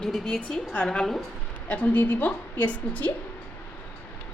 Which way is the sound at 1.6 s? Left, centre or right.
Left.